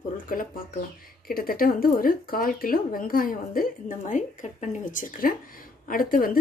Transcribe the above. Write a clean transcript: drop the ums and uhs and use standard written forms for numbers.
பொருட்களை பார்க்கலாம். கிட்டத்தட்ட வந்து ஒரு 1/4 கிலோ வெங்காயம் வந்து இந்த மாதிரி கட் பண்ணி வச்சுருக்கிறேன். அடுத்து வந்து